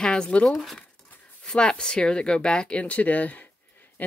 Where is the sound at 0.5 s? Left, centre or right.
Centre.